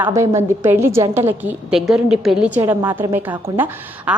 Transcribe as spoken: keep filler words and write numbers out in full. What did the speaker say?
యాభై మంది పెళ్లి జంటలకి దగ్గరుండి పెళ్లి చేయడం మాత్రమే కాకుండా.